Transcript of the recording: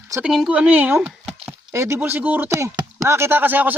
Sa tingin ko ano eh, oh. Edible siguro to eh. Nakakita kasi ako sa